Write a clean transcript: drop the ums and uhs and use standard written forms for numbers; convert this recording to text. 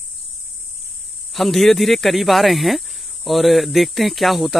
हम धीरे धीरे करीब आ रहे हैं और देखते हैं क्या होता।